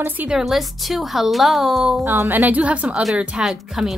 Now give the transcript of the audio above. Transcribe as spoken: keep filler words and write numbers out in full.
Want to see their list too. Hello. Um, and I do have some other tags coming.